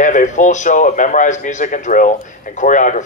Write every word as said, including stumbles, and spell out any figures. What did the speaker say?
Have a full show of memorized music and drill and choreography.